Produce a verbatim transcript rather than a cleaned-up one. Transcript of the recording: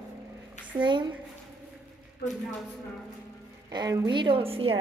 Name. But now it's not. And we don't see it.